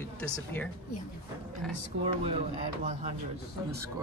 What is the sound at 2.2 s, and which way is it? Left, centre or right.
Speech, centre.